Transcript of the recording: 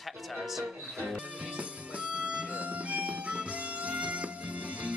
Hectares.